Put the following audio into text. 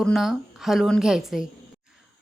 पूर्ण हलवून घ्यायचं आहे.